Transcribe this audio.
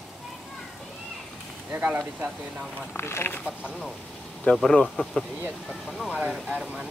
Ya kalau disatuin sama Mas Pisang cepat penuh. Cepat penuh. Iya, cepat penuh air mandi.